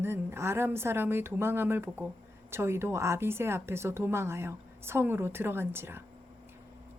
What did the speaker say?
아람 사람의 도망함을 보고 저희도 아비새 앞에서 도망하여 성으로 들어간지라.